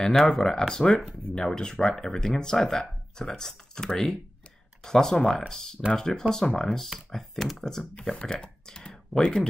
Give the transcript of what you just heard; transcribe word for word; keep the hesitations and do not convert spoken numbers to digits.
And now we've got our absolute. Now we just write everything inside that. So that's three plus or minus. Now to do plus or minus, I think that's a, yep, okay. What you can